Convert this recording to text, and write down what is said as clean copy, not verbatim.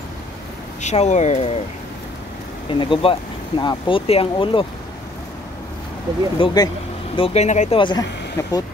Shower. Kay naguba na puti ang ulo. Dugay. Dugay na kay ito asa. Naputi.